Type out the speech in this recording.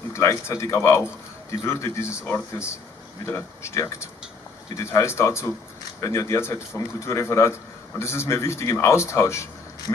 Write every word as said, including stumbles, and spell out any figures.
Und gleichzeitig aber auch die Würde dieses Ortes wieder stärkt. Die Details dazu werden ja derzeit vom Kulturreferat, und das ist mir wichtig, im Austausch.